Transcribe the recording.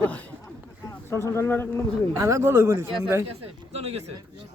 আলা গোল হইব নি ভাই।